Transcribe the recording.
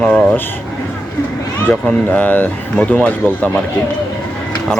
আনারস যখন মধুমাস বলতাম আর কি।